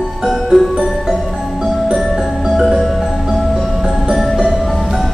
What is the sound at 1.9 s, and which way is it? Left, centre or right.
Music, centre.